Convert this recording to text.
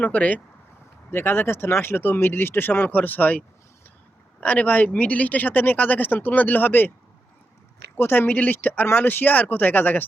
করে যে কাজাখস্তান আসলে তো মিডল ইস্টের সমান খরচ হয়। আরে ভাই, মিডল ইস্টের সাথে নিয়ে কাজাখস্তান তুলনা দিলে হবে? কোথায় মিডল ইস্ট আর মালয়েশিয়া, আর কোথায় কাজাখস্তান?